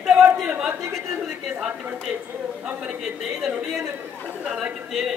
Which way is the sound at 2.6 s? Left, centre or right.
Centre.